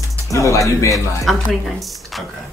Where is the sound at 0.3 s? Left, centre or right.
Left.